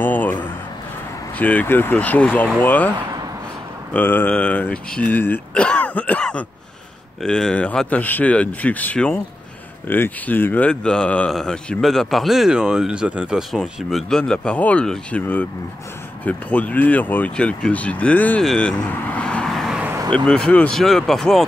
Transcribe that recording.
Qui est quelque chose en moi qui est rattaché à une fiction et qui m'aide à parler d'une certaine façon, qui me donne la parole, qui me fait produire quelques idées et me fait aussi parfois.